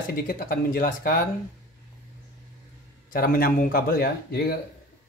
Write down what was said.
Sedikit akan menjelaskan cara menyambung kabel ya. Jadi